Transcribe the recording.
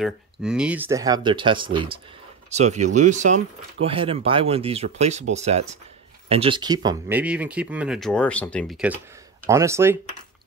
Needs to have their test leads. So if you lose some, go ahead and buy one of these replaceable sets and just keep them. Maybe even keep them in a drawer or something, because honestly,